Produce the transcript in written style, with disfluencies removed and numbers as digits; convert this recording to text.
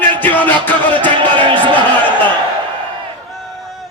জীবন রক্ষা করেছেন। বলেন সুবহানাল্লাহ।